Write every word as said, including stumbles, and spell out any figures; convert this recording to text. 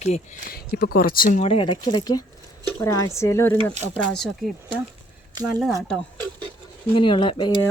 ഇപ്പോൾ കുറച്ചും കൂടെ ഇടയ്ക്കിടയ്ക്ക് ഒരാഴ്ചയിൽ ഒരു പ്രാവശ്യമൊക്കെ ഇട്ടാൽ നല്ലതാട്ടോ. ഇങ്ങനെയുള്ള.